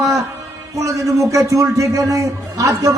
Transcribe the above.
কোনোদিন মুখে চুল ঠিকে নেই, আজকে।